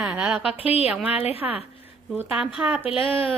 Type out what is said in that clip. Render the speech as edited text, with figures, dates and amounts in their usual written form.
แล้วเราก็คลี่ออกมาเลยค่ะ ดูตามภาพไปเล